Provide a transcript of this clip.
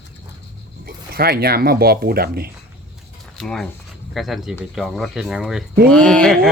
ค่ายยามมาบอปูดำนี่ ง่อยก็สั่นสิไปจองรถเฮ็ดหยังเว้ย โอ้